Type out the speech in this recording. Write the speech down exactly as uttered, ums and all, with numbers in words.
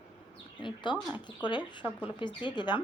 এই তো এক এক করে সবগুলো পিস দিয়ে দিলাম।